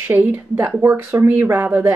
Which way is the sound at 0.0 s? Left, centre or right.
Right.